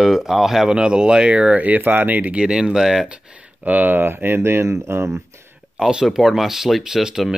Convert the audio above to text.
I'll have another layer if I need to get into that. And then also part of my sleep system